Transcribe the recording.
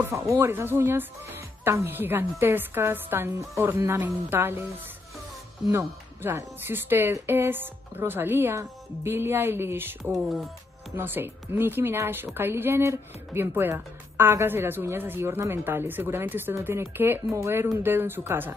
Por favor, esas uñas tan gigantescas, tan ornamentales. No, o sea, si usted es Rosalía, Billie Eilish o, no sé, Nicki Minaj o Kylie Jenner, bien pueda, hágase las uñas así ornamentales. Seguramente usted no tiene que mover un dedo en su casa.